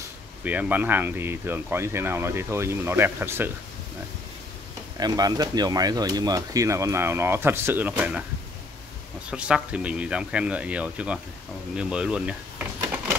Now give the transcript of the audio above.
Vì em bán hàng thì thường có như thế nào nói thế thôi, nhưng mà nó đẹp thật sự. Đấy. Em bán rất nhiều máy rồi nhưng mà khi nào con nào nó thật sự nó phải là nó xuất sắc thì mình mới dám khen ngợi nhiều, chứ còn như mới luôn nhé.